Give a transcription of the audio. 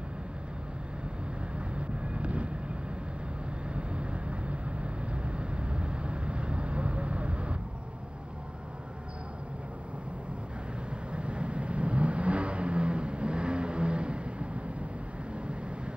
(no speech)